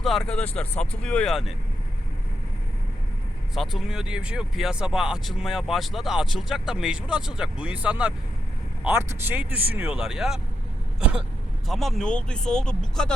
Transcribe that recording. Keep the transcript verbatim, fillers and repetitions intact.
Arkadaşlar, satılıyor yani. Satılmıyor diye bir şey yok. Piyasa açılmaya başladı. Açılacak da mecbur açılacak. Bu insanlar artık şey düşünüyorlar ya. Tamam, ne olduysa oldu, bu kadar.